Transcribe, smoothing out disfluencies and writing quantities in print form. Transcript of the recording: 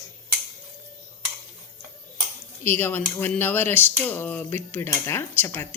ಈಗ 1 ಅವರಷ್ಟು ಬಿಟ್ಬಿಡೋದ ಚಪಾತಿ.